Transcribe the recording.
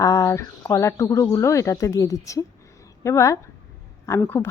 আর কলার টুকরোগুলো এটাতে দিয়ে দিচ্ছি। এবার আমি খুব